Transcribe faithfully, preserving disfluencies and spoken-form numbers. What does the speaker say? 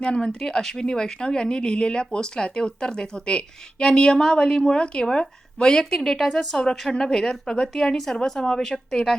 मंत्री अश्विनी वैष्णव यांनी लिहिलेल्या पोस्टला ते उत्तर देत होते. या नियमावलीमुळे केवळ वैयक्तिक डेटाचंच संरक्षण नव्हे, तर प्रगती आणि सर्वसमावेशकतेला.